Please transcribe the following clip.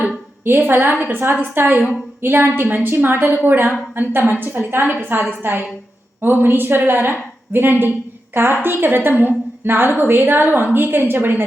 ఏ ఫలాన్ని ప్రసాదిస్తాయో ఇలాంటి మంచి మాటలు కూడా అంత మంచి ఫలితాన్ని ప్రసాదిస్తాయి. ఓ మునీశ్వరులారా, వినండి. కార్తీక వ్రతము 4 వేదాలు అంగీకరించబడినది.